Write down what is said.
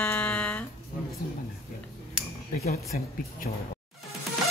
Saan ba natin? Take out some picture.